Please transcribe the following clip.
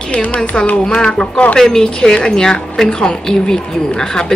เค้กมัน slow มาก แล้วก็เฟมีเค้กอันเนี้ยเป็นของ e v i c อยู่นะคะ